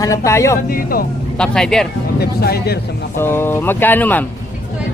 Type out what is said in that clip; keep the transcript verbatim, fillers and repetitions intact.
Hanap tayo. Dito. Topsider. Topsider. So, magkano, ma'am?